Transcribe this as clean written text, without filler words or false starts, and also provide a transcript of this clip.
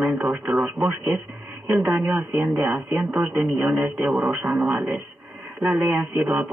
De los bosques, el daño asciende a cientos de millones de euros anuales. La ley ha sido